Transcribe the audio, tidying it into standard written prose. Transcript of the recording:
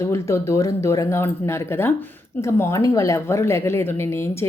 చదువులతో దూరం దూరంగా ఉంటున్నారు కదా. ఇంకా మార్నింగ్ వాళ్ళు ఎవ్వరూ లెగలేదు. నేను ఏం